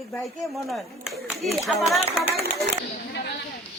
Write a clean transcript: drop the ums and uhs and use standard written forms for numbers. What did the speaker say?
ভাইকে মনোনয়ন কি আপনারা সবাই।